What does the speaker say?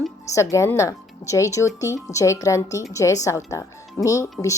सगळ्यांना जय ज्योती, जय क्रांती, जय सावता. मी.